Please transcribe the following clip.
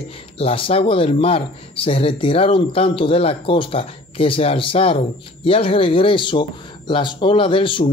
Las aguas del mar se retiraron tanto de la costa que se alzaron y al regreso las olas del tsunami.